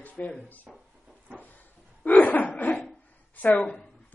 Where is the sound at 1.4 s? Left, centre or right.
Left.